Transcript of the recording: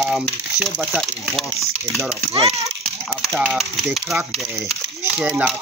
Shea butter involves a lot of work. After they crack the shea nut.